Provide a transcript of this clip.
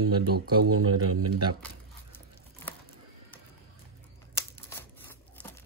Mà đồ câu này rồi mình đặt.